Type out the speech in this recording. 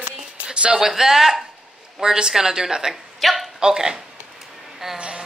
So with that, we're just gonna do nothing. Yep. Okay.